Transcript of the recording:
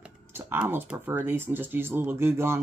So I almost prefer these and just use a little GooGone